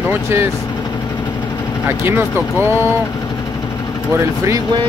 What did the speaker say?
Noches. Aquí nos tocó por el freeway.